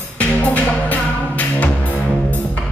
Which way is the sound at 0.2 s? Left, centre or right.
Left.